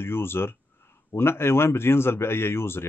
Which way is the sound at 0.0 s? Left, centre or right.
Left.